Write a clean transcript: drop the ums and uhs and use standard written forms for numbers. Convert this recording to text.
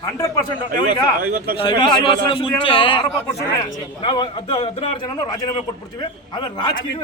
100%. ಈಗ 50 ಲಕ್ಷ 50 ಲಕ್ಷದ ಮುಂಚೆ ಆರೋಪ ಪಡಿಸಿದ್ರೆ ನಾವು 16 ಜನನು ರಾಜೀನಾಮೆ ಕೊಟ್ಬಿಡ್ತೀವಿ. ಆಮೇಲೆ ರಾಜಕೀಯ.